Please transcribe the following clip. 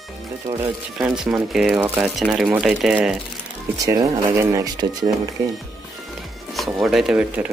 చూడవచ్చు ఫ్రెండ్స్, మనకి ఒక చిన్న రిమోట్ అయితే ఇచ్చారు. అలాగే నెక్స్ట్ వచ్చేటప్పటికి సపోర్ట్ అయితే పెట్టారు.